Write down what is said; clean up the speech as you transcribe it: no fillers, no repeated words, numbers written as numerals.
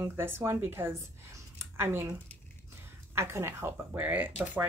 This one because, I mean, I couldn't help but wear it before.